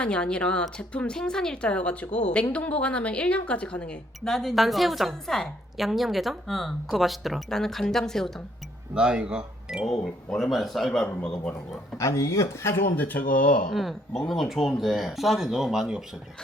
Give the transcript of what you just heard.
아니라 제품 생산일자여가지고 냉동 보관하면 1년까지 가능해. 난 나는 이거 새우장. 순살. 양념게장? 어. 그거 맛있더라. 나는 간장 새우장. 나 이거. 오, 오랜만에 쌀밥을 먹어보는 거야. 아니 이거 다 좋은데 저거 응. 먹는 건 좋은데 쌀이 너무 많이 없어져.